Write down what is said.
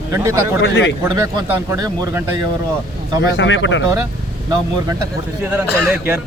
ಖಂಡಿತ ಕೊಡ್ತೀವಿ, ಕೊಡಬೇಕು ಅಂತ ಅನ್ಕೊಂಡಿವಿ. 3 ಗಂಟೆಗೆ ಅವರು ಸಮಯ ಕೊಟ್ಟವ್ರೆ, ನಾವು 3 ಗಂಟೆ ಕೊಡ್ತೀವಿ. ಶಶಿಧರ್ ಅಂತ ಹೇಳಿ ಕೇರ್.